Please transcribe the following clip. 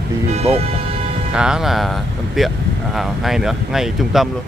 Đi bộ khá là thuận tiện, hay nữa, ngay trung tâm luôn.